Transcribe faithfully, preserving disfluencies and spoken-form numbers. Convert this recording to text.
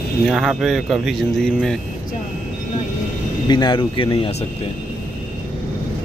यहाँ पे कभी ज़िंदगी में बिना रुके नहीं आ सकते।